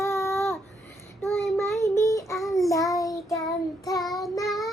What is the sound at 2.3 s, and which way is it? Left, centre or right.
Child singing, centre.